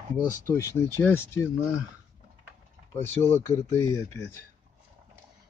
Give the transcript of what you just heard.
Восточной части на поселок РТИ опять.